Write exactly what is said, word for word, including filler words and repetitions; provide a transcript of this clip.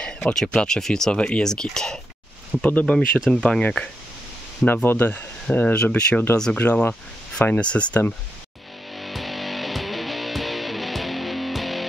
Ocieplacze filcowe i jest git. Podoba mi się ten baniak na wodę, żeby się od razu grzała. Fajny system.